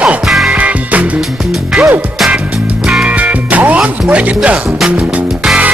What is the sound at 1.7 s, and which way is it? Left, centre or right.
Music, centre.